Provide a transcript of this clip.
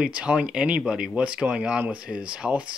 Telling anybody what's going on with his health.